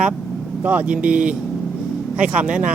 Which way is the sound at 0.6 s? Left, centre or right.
Right.